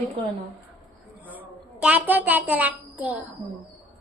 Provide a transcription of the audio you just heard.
করে নাও। Tata tata লাগছে। হুম।